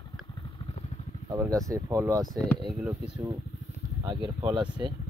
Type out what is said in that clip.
আবার গাছে ফলও আছে, এগুলো কিছু আগের ফল আছে।